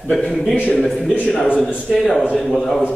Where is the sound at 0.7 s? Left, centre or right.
Centre.